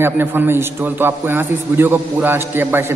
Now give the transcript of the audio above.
अपने फ़ोन में इंस्टॉल। तो आपको यहाँ से इस वीडियो को पूरा step by step.